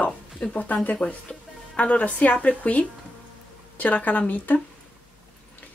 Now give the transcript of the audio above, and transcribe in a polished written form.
L'importante è questo. Allora si apre qui, c'è la calamita.